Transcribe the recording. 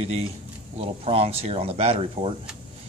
The little prongs here on the battery port.